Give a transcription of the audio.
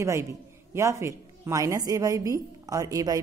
A by B, या फिर minus A by B और ए बाई।